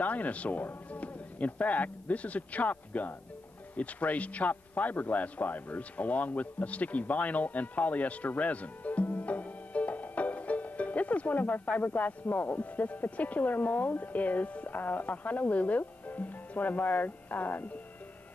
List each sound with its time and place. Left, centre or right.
0.0 s a man's voice: left